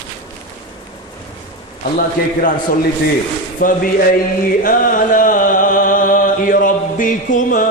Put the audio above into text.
அல்லாஹ் கேட்கிறான் சொல்லிட்டு, ஃபபிஐ ஆலாஇ ரப்பிகுமா.